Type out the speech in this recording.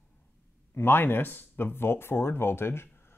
minus the forward voltage.